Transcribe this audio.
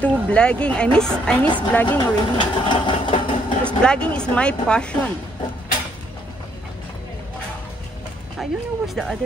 To vlogging. I miss vlogging already. Because vlogging is my passion. I don't know where's the other.